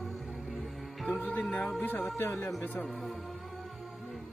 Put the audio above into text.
তুমি যদি নাও 20,000 টাকা হলে আমি বেচাবো।